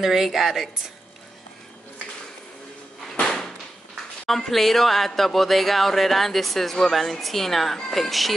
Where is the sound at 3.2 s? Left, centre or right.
Centre.